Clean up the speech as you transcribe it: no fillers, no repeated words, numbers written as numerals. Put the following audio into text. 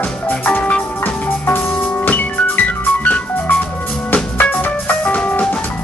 (no speech)